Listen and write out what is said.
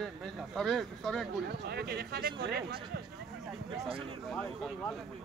Venga, está bien, Guri. Que deja de correr, macho.